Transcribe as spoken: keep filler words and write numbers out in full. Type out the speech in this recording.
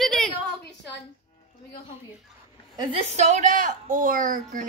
Let me go help you, son. Let me go help you. Is this soda or grenade?